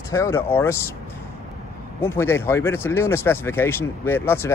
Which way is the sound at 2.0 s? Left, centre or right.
Centre.